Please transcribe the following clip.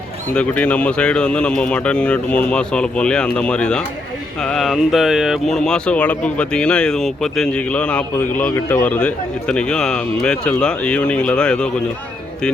இந்த குட்டி நம்ம சைடு வந்து நம்ம மட்டன் யூனிட் 3 மாதம் வளர்ப்போம் இல்லையா, அந்த மாதிரி தான். அந்த 3 மாதம் வளர்ப்புக்கு பார்த்திங்கன்னா இது 35 கிலோ 40 கிலோ கிட்ட வருது. இத்தனைக்கும் மேய்ச்சல் தான். ஈவினிங்கில் தான் ஏதோ கொஞ்சம் தீனி.